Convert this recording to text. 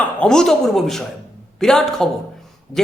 অভূতপূর্ব বিষয়, বিরাট খবর। যে।